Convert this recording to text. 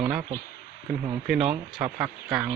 นะครับผม เป็นห่วงพี่น้องชาวภาคกลาง